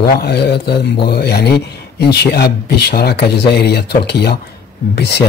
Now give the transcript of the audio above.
يعني انشئ بشراكة جزائرية تركية.